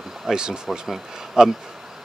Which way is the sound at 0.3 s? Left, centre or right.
Centre.